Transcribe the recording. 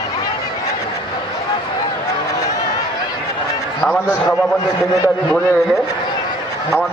আমাদের সভাপতি সেক্রেটারি ঘুরে এলে আমাদের।